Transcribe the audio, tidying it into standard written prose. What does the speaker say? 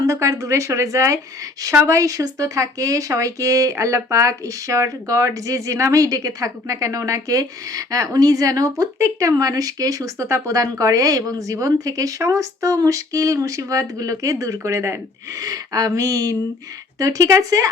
অন্ধকার দূরে সরে যায়, সবাই সুস্থ থাকে, সবাইকে আল্লাহ পাক, ঈশ্বর, গড যে যে নামেই ডেকে থাকুক না কেন ওনাকে, উনি যেন প্রত্যেকটা মানুষকে সুস্থতা প্রদান করে এবং জীবন থেকে সমস্ত মুশকিল মুসিবতগুলোকে দূর করে দেন। আমিন। তো ঠিক আছে।